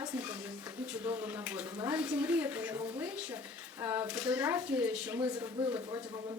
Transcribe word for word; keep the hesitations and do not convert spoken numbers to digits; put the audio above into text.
Учасникам за таку чудову нагоду. Ми навіть і мріяти не могли, що е, фотографії, що ми зробили протягом.